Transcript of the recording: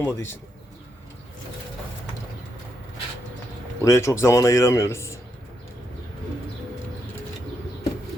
Olmadığı için buraya çok zaman ayıramıyoruz.